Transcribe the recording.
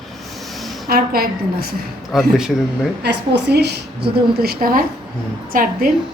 আর কয়েকদিন আছে। আর বেশি দিন নেই। আজ 25, যদি 29টা হয় 4 দিন।